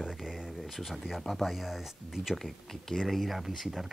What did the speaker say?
De que Su Santidad el Papa haya dicho que quiere ir a visitar.